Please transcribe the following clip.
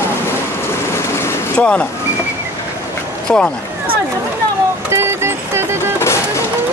Tuana. Tuana.